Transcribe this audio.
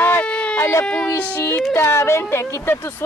A la pubillita. Vente, quita tu.